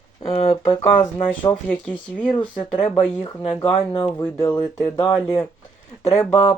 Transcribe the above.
ПК знайшов якісь віруси, треба їх негайно видалити. Далі треба.